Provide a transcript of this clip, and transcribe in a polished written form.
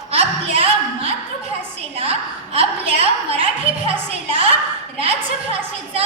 आपल्या मातृभाषेला, आपल्या मराठी भाषेला राजभाषेचा.